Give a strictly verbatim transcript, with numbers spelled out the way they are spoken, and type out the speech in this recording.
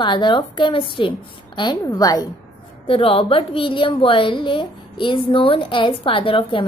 Father of chemistry and why? तो Robert William Boyle is known as father of chemistry.